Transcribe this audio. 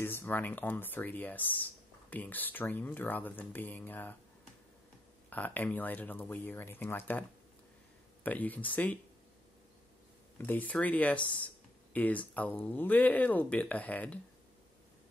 Is running on the 3DS, being streamed rather than being emulated on the Wii U or anything like that. But you can see the 3DS is a little bit ahead.